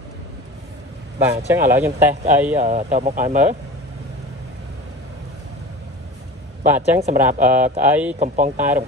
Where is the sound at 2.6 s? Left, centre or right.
Right.